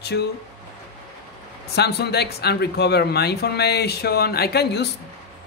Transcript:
To Samsung DeX and recover my information. I can use